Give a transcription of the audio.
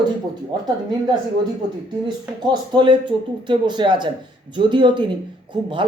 অধিপতি অর্থাৎ মীন রাশির অধিপতি, তিনি সুখস্থলে চতুর্থে বসে আছেন। যদিও তিনি খুব ভালো।